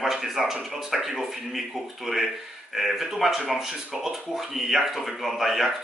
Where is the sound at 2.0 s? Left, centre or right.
Centre.